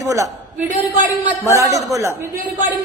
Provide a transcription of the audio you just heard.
बोला. Video recording मत करो. मराठीत बोला. Video recording.